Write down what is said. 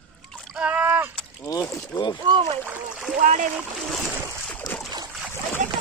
Oh my God, what a big.